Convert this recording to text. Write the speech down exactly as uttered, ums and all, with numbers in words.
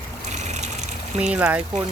มีหลายคน